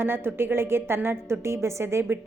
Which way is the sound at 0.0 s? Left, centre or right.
Right.